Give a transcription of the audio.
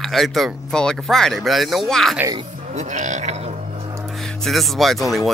I thought it felt like a Friday, but I didn't know why. See, this is why it's only one.